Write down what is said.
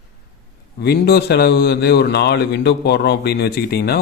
window செலவு வந்து ஒரு 4 விண்டோ போடுறோம் அப்படின்னு வச்சுக்கிட்டிங்கன்னா